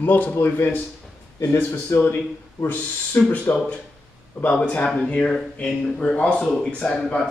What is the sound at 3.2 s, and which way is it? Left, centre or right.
Speech, left.